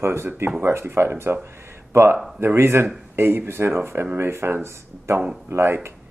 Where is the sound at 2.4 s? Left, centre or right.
Right.